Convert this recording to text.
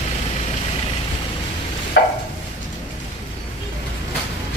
(no speech)